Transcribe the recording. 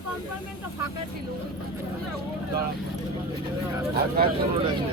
কম্পার্টমেন্টটা ফাঁকা ছিল।